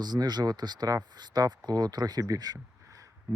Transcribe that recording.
Знижувати ставку трохи більше.